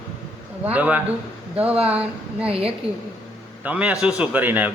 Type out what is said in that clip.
દવા? દવા નહીં, એક્યુ. તમે શું શું કરીને?